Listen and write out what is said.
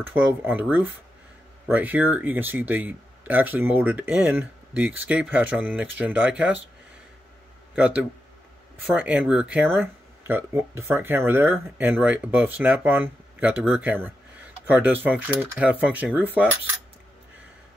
12 on the roof. Right here, you can see they actually molded in the escape hatch on the NexGen diecast. Got the front and rear camera. Got the front camera there, and right above Snap-on, got the rear camera. The car does have functioning roof flaps.